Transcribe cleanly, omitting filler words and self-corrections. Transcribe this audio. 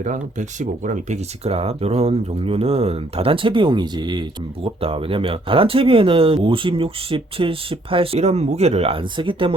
115g, 120g 이런 종류는 다단 채비용이지 좀 무겁다. 왜냐면 다단 채비에는 50, 60, 70, 80 이런 무게를 안 쓰기 때문에.